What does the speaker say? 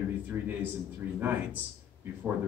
To be 3 days and 3 nights before the